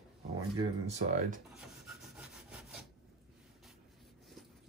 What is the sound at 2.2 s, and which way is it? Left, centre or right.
Sawing, centre.